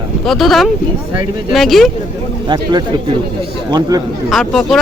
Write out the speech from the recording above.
কত দাম ম্যাগি? এক plate 50 rupees, one plate 50। আর পকোড়া?